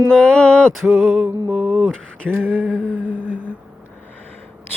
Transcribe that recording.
나도 모르게.